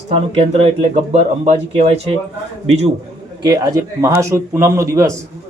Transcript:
આસ્થાનું કેન્દ્ર એટલે ગબ્બર અંબાજી કહેવાય છે. બીજું કે આજે મહાસુદ પૂનમનો દિવસ.